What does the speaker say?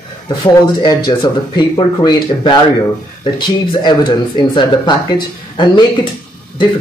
The folded edges of the paper create a barrier that keeps the evidence inside the package and make it difficult.